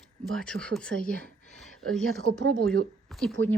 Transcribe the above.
Бачу, що це є. Я тако пробую і по.